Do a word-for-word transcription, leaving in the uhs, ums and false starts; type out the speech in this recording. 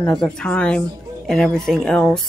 Another time and everything else.